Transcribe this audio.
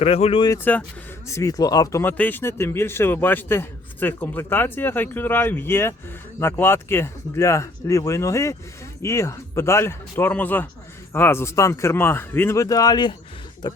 Регулюється, світло автоматичне, тим більше ви бачите, в цих комплектаціях iQ Drive є накладки для лівої ноги і педаль тормоза газу. Стан керма він в ідеалі.